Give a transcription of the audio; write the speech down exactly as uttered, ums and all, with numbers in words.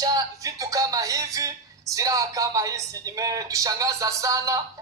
Vitu kama hivi, silaha kama hizi imetushangaza sana.